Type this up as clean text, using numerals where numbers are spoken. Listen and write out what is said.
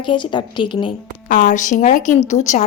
খেয়েছি তার ঠিক নেই। আর সিঙ্গারা কিন্তু চা।